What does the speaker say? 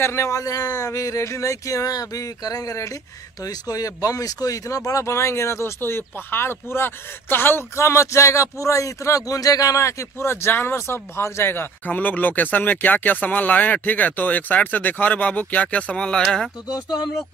करने वाले हैं, अभी रेडी नहीं किए हैं, अभी करेंगे रेडी। तो इसको ये बम इसको इतना बड़ा बनाएंगे ना दोस्तों, ये पहाड़ पूरा तहलका मच जाएगा, पूरा इतना गूंजेगा ना कि पूरा जानवर सब भाग जाएगा। हम लोग लोकेशन में क्या क्या सामान लाए हैं, ठीक है, तो एक साइड से दिखा रहे बाबू क्या क्या सामान लाया है। तो दोस्तों हम लोग।